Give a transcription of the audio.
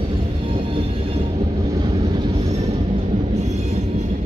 (no speech)